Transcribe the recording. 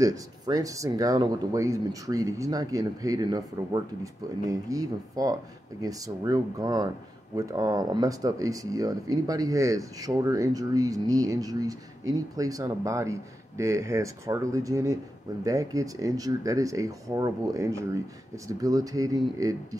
This Francis Ngannou, with the way he's been treated, he's not getting paid enough for the work that he's putting in. He even fought against Ciryl Gane with a messed up ACL. And if anybody has shoulder injuries, knee injuries, any place on a body that has cartilage in it, when that gets injured, that is a horrible injury. It's debilitating. It